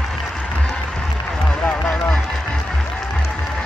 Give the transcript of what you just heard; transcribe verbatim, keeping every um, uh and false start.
Bravo, bravo, bravo, bravo.